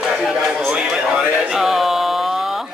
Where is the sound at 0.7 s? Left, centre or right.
Centre.